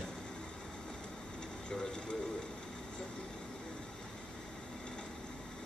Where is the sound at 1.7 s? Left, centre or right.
Left.